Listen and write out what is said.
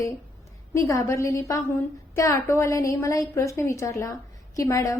मी घाबरलेली पाहून त्या ऑटोवाल्याने मला एक प्रश्न विचारला की मॅडम.